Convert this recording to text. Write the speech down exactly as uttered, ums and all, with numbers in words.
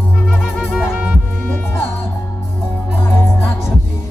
It's not the way you talk, and it's not your